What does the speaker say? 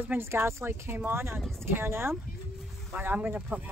Husband's gas light came on his Can-Am, but I'm going to put